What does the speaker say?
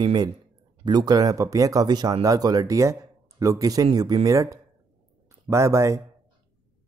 Female, blue colour में puppy है, काफ़ी शानदार क्वालिटी है। Location UP Meerut. Bye bye.